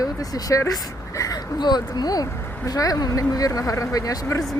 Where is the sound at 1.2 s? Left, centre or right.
Left.